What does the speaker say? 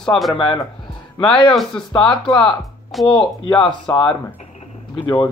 Sva vremena. Najeo se stakla ko ja sarme. Vidi ovo.